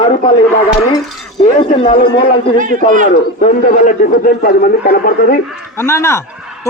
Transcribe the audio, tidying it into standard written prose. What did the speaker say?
6 రూపాయల విభాగాన్ని వేసి నాలుగు మూలలు వీక్షిస్తా ఉన్నారు. వల్ల డిసిప్లిన్ 10 మంది కనపడుతుంది. అన్నా.